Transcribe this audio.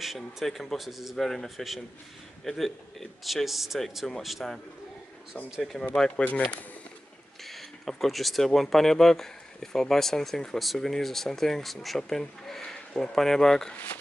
Taking buses is very inefficient. It just takes too much time. So I'm taking my bike with me. I've got just one pannier bag. If I'll buy something for souvenirs or something, some shopping, one pannier bag.